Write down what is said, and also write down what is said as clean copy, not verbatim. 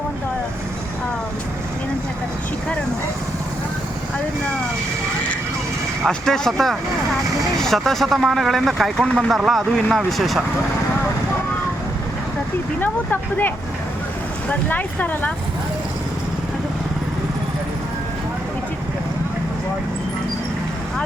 ಒಂದು ಏನಂತ ಹೇಳ್ತಾರೆ, ಶಿಖರನು ಅದನ್ನ ಅಷ್ಟೇ ಶತ ಶತಮಾನಗಳಿಂದ ಕಾಯ್ಕೊಂಡು ಬಂದಾರಲ್ಲ, ಅದು ಇನ್ನೂ ವಿಶೇಷ. ಪ್ರತಿ ದಿನವೂ ತಪ್ಪದೆ ಬದಲಾಯಿಸ್ತಾರಲ್ಲ, ಅದು ವಿಚಿತ್ರ.